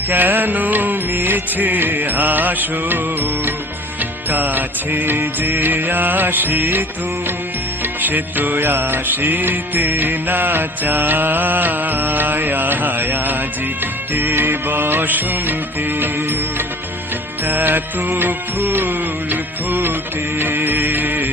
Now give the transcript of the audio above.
কেন মিছে হাসো? কাছে যে আসিত সে তো আসিতে না চায়। আজি এ বসন্তে এত ফুল ফুটে।